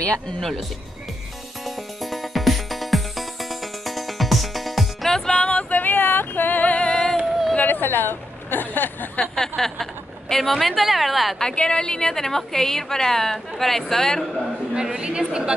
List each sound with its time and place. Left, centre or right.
0.4 s a woman's voice: centre
2.0 s music: centre
5.1 s music: centre
5.8 s a sound: left
6.8 s a sound: centre
7.6 s a sound: left
9.2 s a woman's voice: centre
11.3 s a woman's voice: centre
14.7 s a woman's voice: centre